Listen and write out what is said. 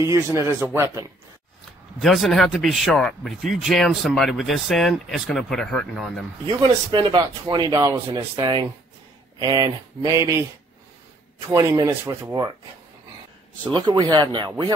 You're using it as a weapon. Doesn't have to be sharp, but if you jam somebody with this end, it's going to put a hurting on them. You're going to spend about $20 in this thing and maybe 20 minutes worth of work. So look what we have now. We have